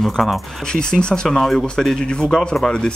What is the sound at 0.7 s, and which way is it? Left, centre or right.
Speech, centre.